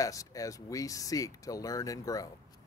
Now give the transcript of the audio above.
As we seek to learn and grow.